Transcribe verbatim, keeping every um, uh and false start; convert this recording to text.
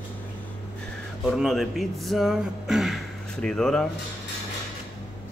Horno de pizza, freidora.